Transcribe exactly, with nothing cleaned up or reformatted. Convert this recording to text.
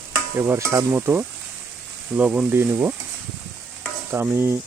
এবার স্বাদ মতো লবণ দিয়ে নেব। তা আমি।